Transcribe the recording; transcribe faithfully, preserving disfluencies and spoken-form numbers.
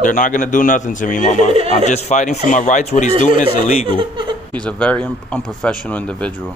They're not gonna do nothing to me, Mama. I'm just fighting for my rights. What he's doing is illegal. He's a very un- unprofessional individual.